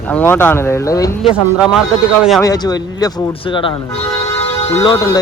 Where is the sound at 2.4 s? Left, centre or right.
Centre.